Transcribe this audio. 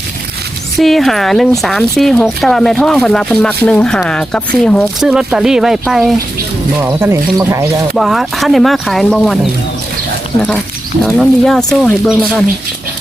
45 13 46แต่ว่าแม่ท้องเพิ่นว่าเพิ่นมัก15กับ46ซื้อลอตเตอรี่ไว้ไป บอกว่าท่านเห็นคนมาขายแล้ว บ่ท่านได้มาขายบ่งวันนี้นะคะเดี๋ยวนนทิยาโซ่ให้เบิ่งนะคะนี่